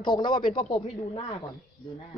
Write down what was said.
ธงนะว่าเป็นพระพรหมให้ดูหน้าก่อน ดูหน้า